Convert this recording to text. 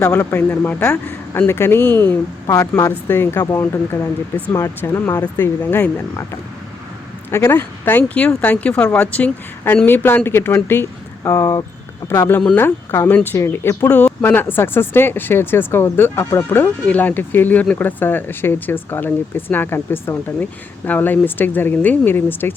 Develop అయిందనమాట. అందుకని pot మారిస్తే ఇంకా బాగుంటుంది కదా అని చెప్పేసి మార్చాను. మారిస్తే ఈ విధంగా అయిందనమాట. ఓకేనా? Thank you for watching. And మీ ప్లాంట్కి ఎటువంటి ప్రాబ్లం ఉన్నా కామెంట్ చేయండి. ఎప్పుడు మన సక్సెస్నే షేర్ చేసుకోవద్దు, అప్పుడప్పుడు ఇలాంటి ఫెయిల్యూర్ని కూడా షేర్ చేసుకోవాలని చెప్పేసి నాకు అనిపిస్తూ ఉంటుంది. నా వల్ల ఈ మిస్టేక్ జరిగింది, మీరు ఈ మిస్టేక్.